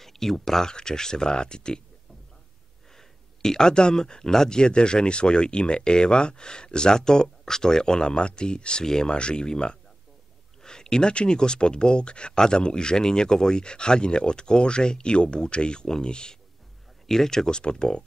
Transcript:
I u prah ćeš se vratiti. I Adam nadjede ženi svojoj ime Eva, zato što je ona mati svijema živima. I načini Gospod Bog Adamu i ženi njegovoj haljine od kože i obuče ih u njih. I reče Gospod Bog: